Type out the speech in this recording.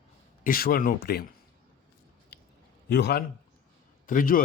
ઈશ્વરનો પ્રેમ. યોહાન ત્રીજો.